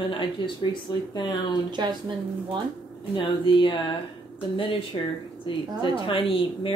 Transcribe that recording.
I just recently found. Jasmine 1? No, the miniature, the tiny.